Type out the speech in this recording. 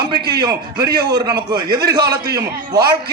நம்பிக்கையும் பெரிய ஒரு நமக்கு எதிர்காலத்தையும் வாழ்க்கை.